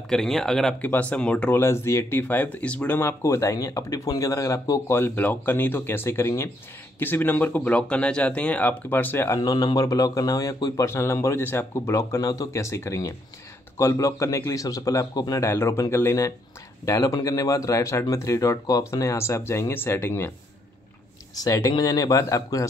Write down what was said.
करेंगे। अगर आपके पास है मोटोरोला G85 तो इस वीडियो में आपको बताएंगे अपने फ़ोन के अंदर अगर आपको कॉल ब्लॉक करनी है तो कैसे करेंगे। किसी भी नंबर को ब्लॉक करना चाहते हैं, आपके पास से unknown number block करना हो या कोई पर्सनल नंबर हो जैसे आपको ब्लॉक करना हो तो कैसे करेंगे। तो कॉल ब्लॉक करने के लिए सबसे पहले आपको अपना डायलर ओपन कर लेना है। डायलर ओपन करने के बाद राइट साइड में 3 डॉट का ऑप्शन है, यहाँ से आप जाएंगे सेटिंग में। सेटिंग में जाने के बाद आपको यहाँ